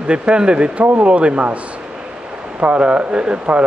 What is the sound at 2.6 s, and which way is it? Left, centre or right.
Speech, right.